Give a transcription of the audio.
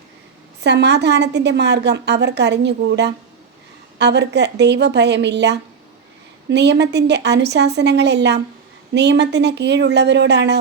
സമാധാനത്തിന്റെ മാർഗം അവർക്കറിഞ്ഞുകൂടാ. അവർക്ക് ദൈവഭയമില്ല. നിയമത്തിന്റെ അനുശാസനങ്ങളെല്ലാം നിയമത്തിന് കീഴുള്ളവരോടാണ്.